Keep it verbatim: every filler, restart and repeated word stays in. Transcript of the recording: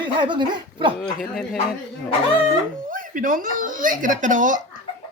ถ่ายเบิ่งได้ไหม เออเห็นเห็นเห็นเห็น พี่น้องเอ้ยกระดักกระโดะ